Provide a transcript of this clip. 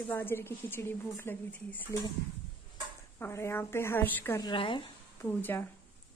बाजरे की खिचड़ी, भूख लगी थी इसलिए। और यहाँ पे हर्ष कर रहा है पूजा।